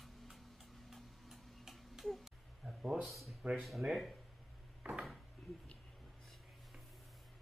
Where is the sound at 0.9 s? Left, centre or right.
Centre.